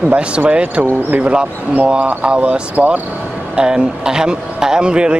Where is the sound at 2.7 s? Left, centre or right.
Right.